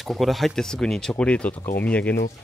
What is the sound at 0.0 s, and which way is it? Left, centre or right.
A man's voice, centre.